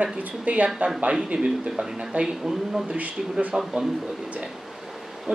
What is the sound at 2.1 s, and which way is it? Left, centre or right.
Speech, right.